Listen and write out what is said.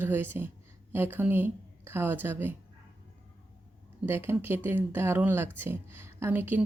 হয়েছে, এখনই খাওয়া যাবে। দেখেন খেতে দারুণ লাগছে। আমি কিন্তু।